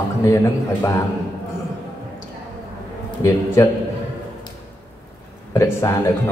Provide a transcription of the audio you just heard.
គ្នានឹងឲ្យបានមានចិត្តរក្សានៅក្នុង។